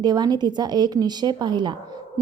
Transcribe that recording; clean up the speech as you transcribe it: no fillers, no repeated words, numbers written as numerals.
देवाने तिचा एक निश्चय पाहिला.